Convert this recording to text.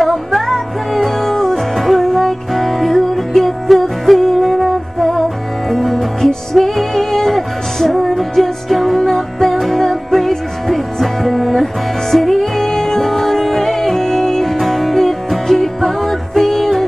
On my canoes would like you to get the feeling I felt when you kissed me. The sun had just come up and the breeze picked up in the city. It would rain if you keep on feeling.